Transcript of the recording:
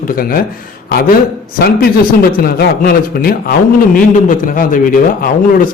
இருக்காங்க. அதை சன் பிக்சர்ஸும் பார்த்தீங்கன்னாக்கா அக்னாலேஜ் பண்ணி அவங்களும் மீண்டும் பார்த்தீங்கன்னாக்கா அந்த வீடியோவை அவங்களோட.